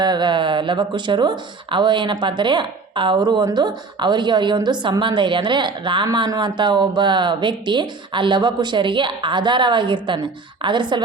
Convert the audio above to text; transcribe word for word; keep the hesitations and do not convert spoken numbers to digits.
ಲವಕುಶರು ಅವ ಏನಪ್ಪ ಅಂದರೆ ಅವರು ಒಂದು ಅವರಿಗೆ ಅವರಿಗೆ ಒಂದು ಸಂಬಂಧ ಇದೆ. ಅಂದರೆ ರಾಮ ಅನ್ನುವಂಥ ಒಬ್ಬ ವ್ಯಕ್ತಿ ಆ ಲವಕುಶರಿಗೆ ಆಧಾರವಾಗಿರ್ತಾನೆ. ಅದ್ರ ಸಲುವಾಗಿ.